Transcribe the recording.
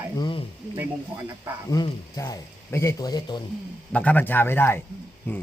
อืม ในมุมของอนัตตา อืมใช่ ไม่ใช่ตัวใช่ตน บังคับบัญชาไม่ได้